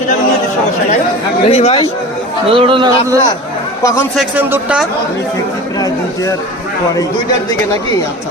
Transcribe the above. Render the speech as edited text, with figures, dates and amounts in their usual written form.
দেখি ভাই, কখন সেকশন দুধটা? প্রায় 2টার পরে। 2টার দিকে নাকি? আচ্ছা।